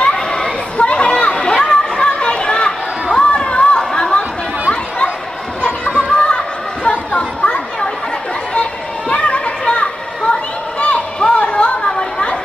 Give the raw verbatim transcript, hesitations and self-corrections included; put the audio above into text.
これからケロロ小隊にはゴールを守ってもらいます。だけどここはちょっとハンデをいただきまして、ケロロたちはごにんでゴールを守ります。